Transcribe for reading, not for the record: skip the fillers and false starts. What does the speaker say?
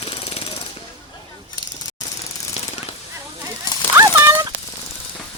อ้าวมาแล้ว